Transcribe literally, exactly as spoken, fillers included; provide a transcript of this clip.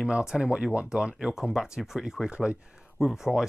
Email, tell him what you want done. He'll come back to you pretty quickly with a price.